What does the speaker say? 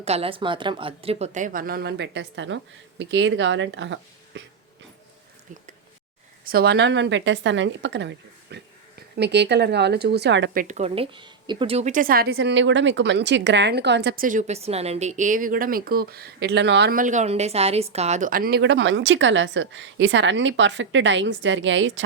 Colours మాత్రం అద్రిపోతాయి. One on one పెట్టేస్తాను. మీకు ఏది కావాలంటే, ఆహా, pink. So one on one పెట్టేస్తానండి. పక్కన పెట్టు. మీకు ఏ కలర్ కావాలో చూసి ఆర్డర్ పెట్టుకోండి. ఇప్పుడు చూపించే శారీస్ అన్నీ కూడా మీకు మంచి గ్రాండ్ కాన్సెప్ట్సే చూపిస్తున్నానండి. ఏవి కూడా మీకు ఇట్లా నార్మల్గా ఉండే శారీస్ కాదు. అన్నీ కూడా మంచి కలర్స్. ఈసారి అన్ని పర్ఫెక్ట్ డైయింగ్స్ జరిగాయి.